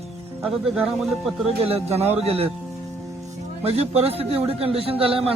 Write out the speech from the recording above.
आता ते घरामधले पत्र गेलेत, जनावर गेलेत, म्हणजे परिस्थिती एवढी कंडिशन झाली आहे.